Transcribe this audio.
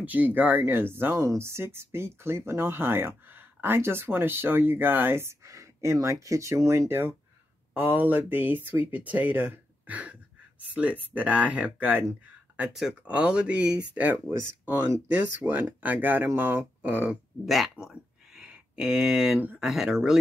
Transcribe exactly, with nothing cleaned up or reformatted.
G Gardner, Zone six B, Cleveland, Ohio. I just want to show you guys in my kitchen window all of these sweet potato slits that I have gotten. I took all of these that was on this one. I got them off of that one. And I had a really